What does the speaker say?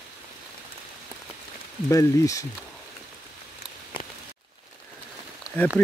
Bellissimo. È